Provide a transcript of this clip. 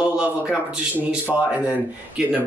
Low-level competition he's fought, and then getting a